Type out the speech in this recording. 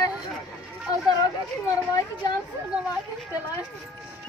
और दरोगा जी मरवाए की जान से गंवा के चलाए।